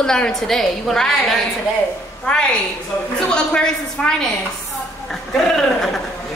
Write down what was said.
Learn today. You gonna learn today. Right. To Aquarius' finest.